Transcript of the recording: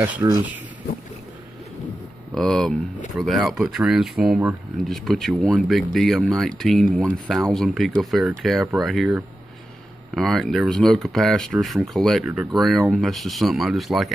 Capacitors for the output transformer, and just put you one big DM19 1000 picofarad cap right here. All right, there was no capacitors from collector to ground. That's just something I just like